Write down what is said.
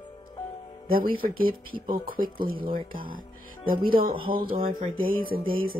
That we forgive people quickly, Lord God. That we don't hold on for days and days.